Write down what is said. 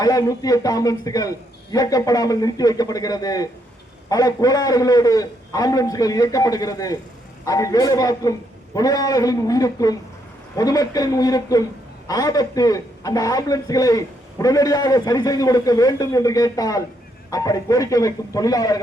பல 108 ஆம்புலன்ஸ்கள் இயக்கப்படாமல் நிறுத்தி வைக்கப்படுகிறது. பல கோளாறுகளோடு ஆம்புலன்ஸ்கள் இயக்கப்படுகிறது. அதில் வேலை பார்க்கும் தொழிலாளர்களின் உயிருக்கும் பொதுமக்களின் உயிருக்கும் ஆபத்து. அந்த ஆம்புலன்ஸ்களை உடனடியாக சரி செய்து கொடுக்க வேண்டும் என்று கேட்டால் அப்படி கோரிக்கை வைக்கும் தொழிலாளர்கள்.